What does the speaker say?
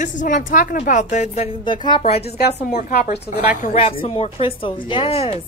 This is what I'm talking about, the copper. I just got some more copper so that I can wrap some more crystals. Yes.